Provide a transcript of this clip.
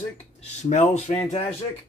Smells fantastic.